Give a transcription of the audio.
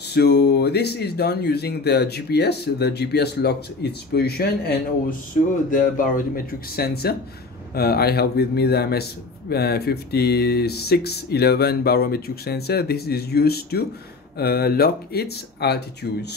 So this is done using the GPS. The GPS locks its position and also the barometric sensor. I have with me the MS5611 barometric sensor. This is used to lock its altitude.